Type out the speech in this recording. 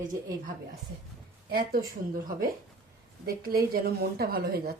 এই যে এইভাবে আছে, এত সুন্দর হবে, দেখলেই যেন মনটা ভালো হয়ে যাচ্ছে।